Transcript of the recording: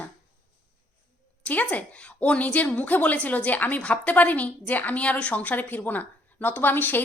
ঠিক আছে? ও নিজের মুখে বলেছিল যে আমি ভাবতে পারিনি যে আমি আর ওই সংসারে ফিরবো না, নতুবা আমি সেই।